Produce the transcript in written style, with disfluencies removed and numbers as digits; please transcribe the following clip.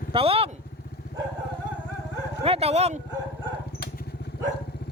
ตาวง แม่ตาวง